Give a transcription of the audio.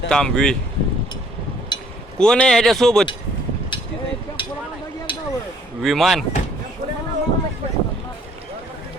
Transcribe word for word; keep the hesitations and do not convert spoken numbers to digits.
तांबवी. कोण आहे ह्याच्यासोबत? विमान.